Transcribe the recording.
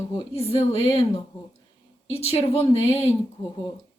І зеленого, і червоненького.